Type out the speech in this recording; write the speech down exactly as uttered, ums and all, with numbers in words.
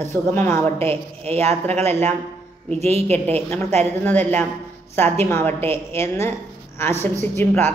സുഗമമാവട്ടെ, യാത്രകളെല്ലാം വിജയിക്കട്ടെ, നമ്മൾ കരുതുന്നതെല്ലാം സാധ്യമാവട്ടെ എന്ന് ആശംസിച്ചും പ്രാർത്ഥിച്ചും.